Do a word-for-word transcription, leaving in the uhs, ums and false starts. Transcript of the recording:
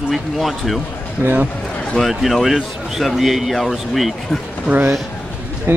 A week we want to. Yeah. But, you know, it is seventy, eighty hours a week. Right.